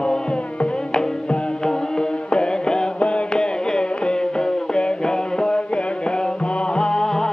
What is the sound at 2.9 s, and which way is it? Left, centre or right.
Music, left.